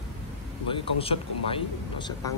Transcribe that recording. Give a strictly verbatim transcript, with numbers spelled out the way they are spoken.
Với cái công suất của máy nó sẽ tăng.